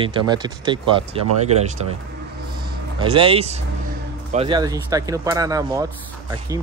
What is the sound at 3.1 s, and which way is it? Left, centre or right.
Speech, centre.